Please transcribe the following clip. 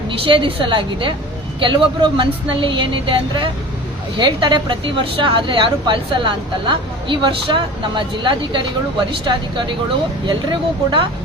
ನಿಷೇಧಿಸಲಾಗಿದೆ. ಕೆಲವೊಬ್ಬರು ಮನಸ್ಸಿನಲ್ಲಿ ಏನಿದೆ ಅಂದ್ರೆ, ಹೇಳ್ತಾರೆ ಪ್ರತಿ ವರ್ಷ, ಆದ್ರೆ ಯಾರು ಪಾಲಿಸಲ್ಲ ಅಂತಲ್ಲ. ಈ ವರ್ಷ ನಮ್ಮ ಜಿಲ್ಲಾಧಿಕಾರಿಗಳು, ವರಿಷ್ಠಾಧಿಕಾರಿಗಳು ಎಲ್ರಿಗೂ ಕೂಡ.